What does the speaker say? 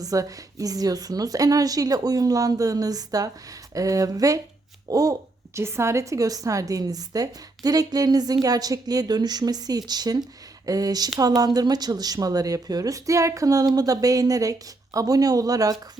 İzliyorsunuz. Enerjiyle uyumlandığınızda ve o cesareti gösterdiğinizde dileklerinizin gerçekliğe dönüşmesi için şifalandırma çalışmaları yapıyoruz. Diğer kanalımı da beğenerek, abone olarak.